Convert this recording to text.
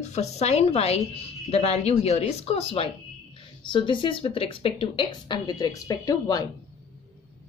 For sin y, the value here is cos y. So this is with respect to x and with respect to y.